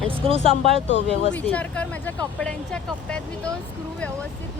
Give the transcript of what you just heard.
आणि स्क्रू सांभाळतो व्यवस्थित. तू विचार कर, माझ्या कपड्यांच्या कप्प्यात मी तो स्क्रू व्यवस्थित.